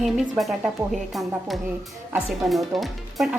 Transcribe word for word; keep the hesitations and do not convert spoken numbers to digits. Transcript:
नेहमीच बटाटा पोहे, कांदा पोहे असे बनवतो, पण.